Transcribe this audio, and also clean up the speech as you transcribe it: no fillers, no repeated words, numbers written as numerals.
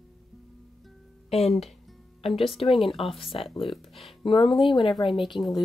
And I'm just doing an offset loop. Normally, whenever I'm making a loop,